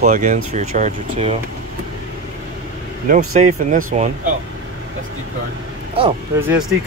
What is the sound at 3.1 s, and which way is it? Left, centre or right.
Speech, right.